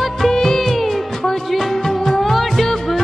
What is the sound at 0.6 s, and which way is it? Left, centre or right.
Music, centre.